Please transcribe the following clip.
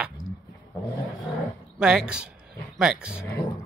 Max. Max.